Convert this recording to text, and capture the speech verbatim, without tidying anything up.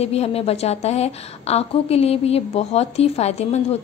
भी हमें बचाता है। आँखों के लिए भी ये बहुत ही फ़ायदेमंद होता।